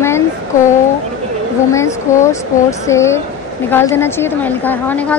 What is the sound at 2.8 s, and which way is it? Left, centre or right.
A woman's voice, centre.